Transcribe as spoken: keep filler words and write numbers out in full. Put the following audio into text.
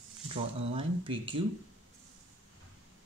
Draw a line P Q.